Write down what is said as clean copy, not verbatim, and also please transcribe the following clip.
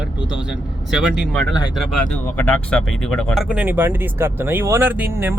2017 model, Hyderabad ఒక doctor shop ఇది కూడా. వరకు నేను ఈ బండి తీసుకొస్తున్నా. ఈ ఓనర్ దీని నెంబర్.